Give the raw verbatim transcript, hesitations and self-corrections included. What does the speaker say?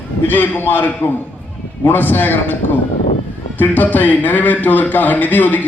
விஜயகுமாருக்கும் குணசேகரனுக்கும் திட்டத்தை நிறைவேற்றுவதற்காக நிதி ஒதுக்கி.